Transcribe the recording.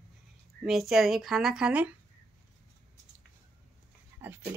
मैं चल रही हूँ खाना खाने।